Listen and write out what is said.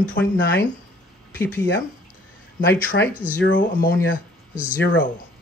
1.9 ppm, nitrite 0, ammonia 0.